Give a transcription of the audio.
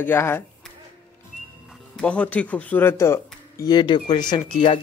गया है। बहुत ही खूबसूरत ये डेकोरेशन किया।